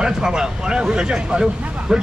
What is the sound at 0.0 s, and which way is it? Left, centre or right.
Speech, centre.